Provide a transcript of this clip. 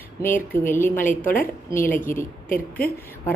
மேற்கு வெள்ளிமலை தொடர் நீலகிரி, தெற்கு.